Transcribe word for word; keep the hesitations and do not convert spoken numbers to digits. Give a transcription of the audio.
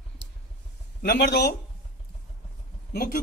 Number दो, मुख्य।